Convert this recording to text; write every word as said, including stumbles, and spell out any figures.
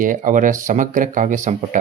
ಅವರ ಸಮಗ್ರ ಕಾವ್ಯ ಸಂಪುಟ.